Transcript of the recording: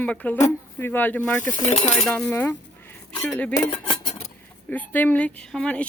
Bakalım Vivaldi markasının çaydanlığı. Şöyle bir üst demlik. Hemen.